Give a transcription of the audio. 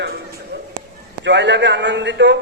জয়লাভে আনন্দিত।